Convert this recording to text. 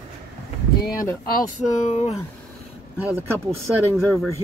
And it also has a couple settings over here.